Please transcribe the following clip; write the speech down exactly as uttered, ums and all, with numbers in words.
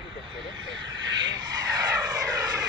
(no speech)